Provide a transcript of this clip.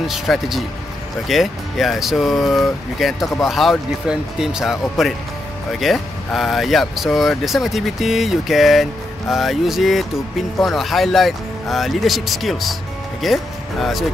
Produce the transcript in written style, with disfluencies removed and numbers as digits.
Strategy. Okay, yeah, so you can talk about how different teams are operate. Okay, yeah, so the same activity you can use it to pinpoint or highlight leadership skills. Okay, so you